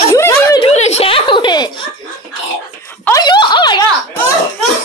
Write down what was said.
You didn't even do the challenge. Oh, you! Oh my god.